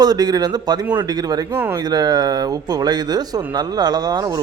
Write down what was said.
டிகிரிலேருந்து 13 degree வரைக்கும் இதில் உப்பு விளையுது. ஸோ நல்ல அழகான ஒரு